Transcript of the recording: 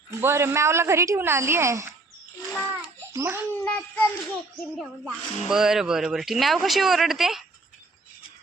बरं, म्यावला घरी ठेवून आली आहे. बरं बरं बरं ठीक. म्याव कशी ओरडते?